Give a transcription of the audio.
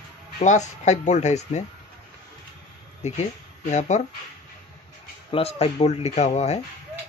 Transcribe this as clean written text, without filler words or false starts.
+5 volt है इसमें। देखिए यहाँ पर +5 वोल्ट लिखा हुआ है।